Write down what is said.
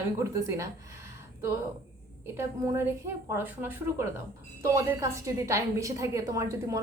আমি করতেছি না। তো এটা মনে রেখে পড়াশোনা শুরু করে দাও। তোমাদের কাছে যদি টাইম বেশি থাকে, তোমার যদি মনে